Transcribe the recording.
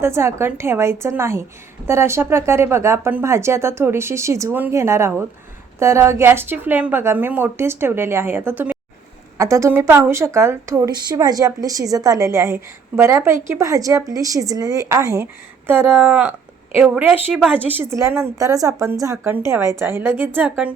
झाकण ठेवायचं नाही. तर अशा प्रकारे बघा, आपण भाजी आता थोडीशी शिजवून घेणार आहोत. तर गॅसची फ्लेम बघा, मी मोठीच ठेवलेली आहे. आता तुम्ही पाहू शकाल, थोडीशी भाजी आपली शिजत आलेली आहे. बऱ्यापैकी भाजी आपली शिजलेली आहे. तर एवढी अशी भाजी शिजल्यानंतरच आपण झाकण ठेवायचं आहे. लगेच झाकण.